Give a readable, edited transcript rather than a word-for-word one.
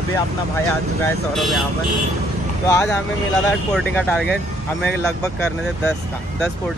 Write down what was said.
अभी अपना भाई आ चुका है सौरभ यहाँ पर। तो आज हमें मिला था पोर्टिंग का टारगेट, हमें लगभग करने थे 10 का, 10 पोर्टिंग।